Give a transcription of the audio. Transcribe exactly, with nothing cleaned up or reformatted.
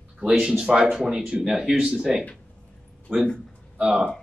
Galatians five twenty-two. Now here's the thing. When uh,